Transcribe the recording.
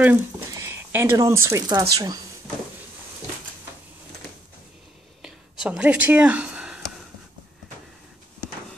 Room and an ensuite bathroom. So on the left here.